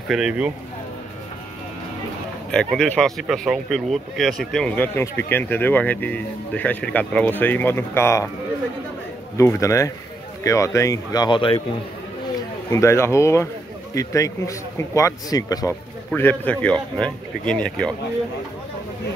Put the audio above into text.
Feira aí, viu? É, quando eles falam assim, pessoal, um pelo outro, porque assim, tem uns grandes, tem uns pequenos, entendeu? A gente deixar explicado pra vocês, de modo não ficar dúvida, né? Porque, ó, tem garrota aí com 10 arroba e tem com 4, 5, pessoal. Por exemplo, esse aqui, ó, né? Pequenininho aqui, ó.